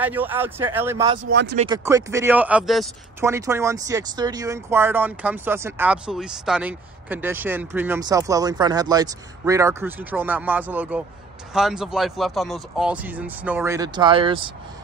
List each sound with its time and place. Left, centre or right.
0.0 s speech: centre
1.2 s speech: right
1.6 s speech: centre